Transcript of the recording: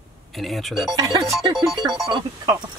And answer that phone. Answer your phone call.